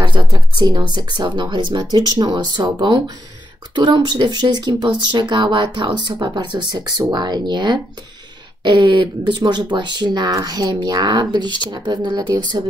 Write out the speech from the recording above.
Bardzo atrakcyjną, seksowną, charyzmatyczną osobą, którą przede wszystkim postrzegała ta osoba bardzo seksualnie. Być może była silna chemia, byliście na pewno dla tej osoby